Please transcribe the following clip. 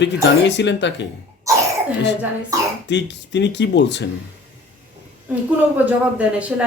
কি জানিয়েছিলেন তাকে? হ্যাঁ, জানিয়েছিলাম। তিনি কি বলছেন? কোনো জবাব দেয় না সে।